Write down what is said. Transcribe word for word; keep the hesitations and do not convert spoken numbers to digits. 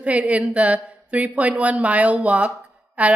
In the three point one mile walk at